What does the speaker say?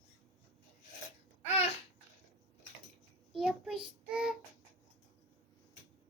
Ah. Yapıştı.